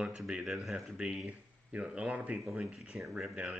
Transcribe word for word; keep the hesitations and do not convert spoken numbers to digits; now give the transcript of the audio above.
it to be. It doesn't have to be, you know, a lot of people think you can't rib down.